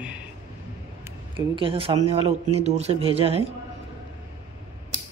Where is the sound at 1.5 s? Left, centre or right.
Centre.